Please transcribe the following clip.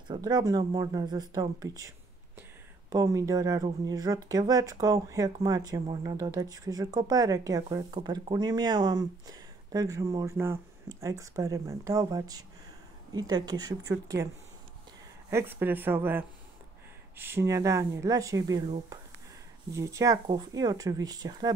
Drobno można zastąpić pomidora również rzodkieweczką. Jak macie, można dodać świeży koperek. Ja akurat koperku nie miałam, także można eksperymentować. I takie szybciutkie, ekspresowe śniadanie dla siebie lub dzieciaków. I oczywiście chleb.